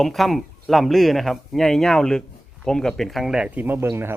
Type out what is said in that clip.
มคำล่ำลือนะครับใหญ่ยาวลึก ผมก็เป็นครั้งแรกที่มาเบิงนะครับ